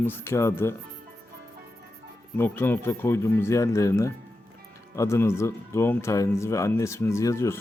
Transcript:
Kağıdı nokta nokta koyduğumuz yerlerine adınızı, doğum tarihinizi ve anne isminizi yazıyorsunuz.